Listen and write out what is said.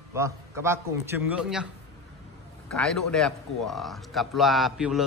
Vâng, các bác cùng chiêm ngưỡng nhá cái độ đẹp của cặp loa Pioneer.